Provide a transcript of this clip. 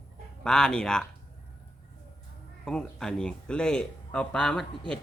ปลานี่ล่ะ ผมอันนี้ก็เลยเอาปลามาเฮ็ด